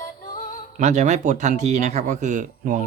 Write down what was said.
มันจะไม่ปลดทันทีนะครับ ก็คือหน่วง